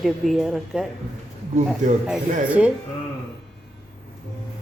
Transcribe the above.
ഒരു ബിയറൊക്കെ घूमते वक्त है ना? അടിച്ച്. हाँ।